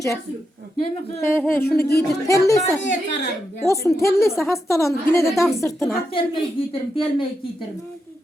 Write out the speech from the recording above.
Ne mi kız? He he, şunu giydir. Telliyse Niye kararım ya? olsun, telliyse hastalanır. Yine de tak sırtına. Delmeyi giydirim, delmeyi giydirim.